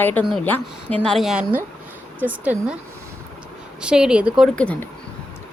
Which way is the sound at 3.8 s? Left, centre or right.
Centre.